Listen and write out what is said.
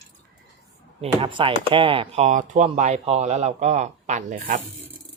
นี่ครับใส่แค่พอท่วมใบพอแล้วเราก็ปั่นเลยครับ